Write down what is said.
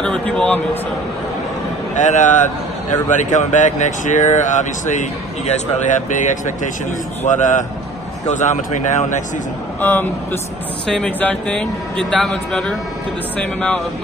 With people on me. So. And everybody coming back next year, obviously you guys probably have big expectations. Huge. What goes on between now and next season? The same exact thing. Get that much better. Get the same amount of